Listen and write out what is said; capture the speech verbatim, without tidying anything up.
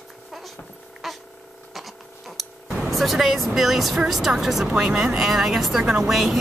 So today is Billy's first doctor's appointment, and I guess they're gonna weigh him.